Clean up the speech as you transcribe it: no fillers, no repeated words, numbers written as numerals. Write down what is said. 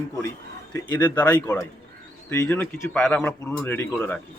করি, তো এদের দ্বারাই করাই। তো এই জন্য কিছু পায়রা আমরা পুরনো রেডি করে রাখি।